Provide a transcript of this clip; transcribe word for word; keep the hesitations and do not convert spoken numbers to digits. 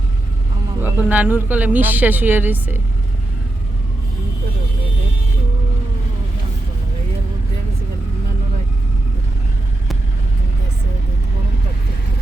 বাবু নানুর কোলে মিশা শুয়ে রয়েছে।